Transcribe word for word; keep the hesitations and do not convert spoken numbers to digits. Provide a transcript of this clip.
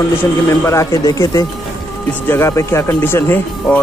Foundation के member आके देखे थे इस जगह पे क्या कंडीशन है और।